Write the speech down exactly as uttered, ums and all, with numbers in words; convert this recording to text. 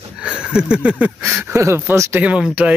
First time हम try.